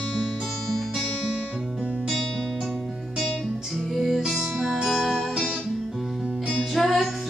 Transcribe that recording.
Tystnad, en rök.